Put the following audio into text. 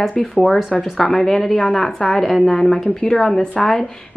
As before, so I've just got my vanity on that side and then my computer on this side.